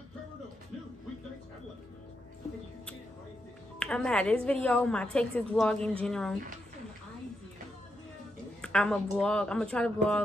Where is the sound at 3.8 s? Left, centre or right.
Centre.